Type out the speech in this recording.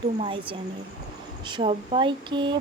To my channel. সবাইকে।